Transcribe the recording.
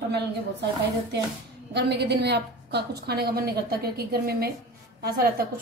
Watermelon के बहुत सारे फायदे होते हैं। गर्मी के दिन में आपका कुछ खाने का मन नहीं करता, क्योंकि गर्मी में ऐसा रहता है कुछ।